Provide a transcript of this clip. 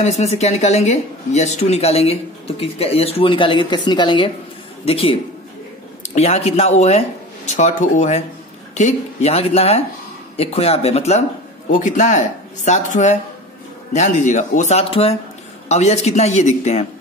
हम इसमें से क्या निकालेंगे, H2 निकालेंगे। तो H2O निकालेंगे, कैसे निकालेंगे, देखिए यहाँ कितना O है, 6 ठो O है, ठीक। यहाँ कितना है, एक ठो यहाँ पे, मतलब O कितना है, 7 ठो है। ध्यान दीजिएगा, O 7 ठो है। अब H कितना है ये देखते हैं।